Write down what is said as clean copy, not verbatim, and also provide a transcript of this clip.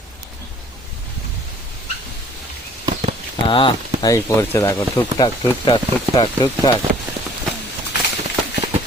হ্যাঁ, এই পড়ছে দেখো, ঠুকঠাক ঠুকঠাক ঠুকঠাক ঠুকঠাক।